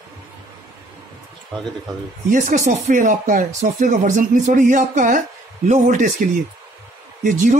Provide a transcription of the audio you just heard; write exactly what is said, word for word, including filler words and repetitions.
आगे दिखा दीजिए। ये इसका सॉफ्टवेयर आपका है, सॉफ्टवेयर का वर्जन नहीं, सॉरी, ये आपका है लो वोल्टेज के लिए, ये जीरो।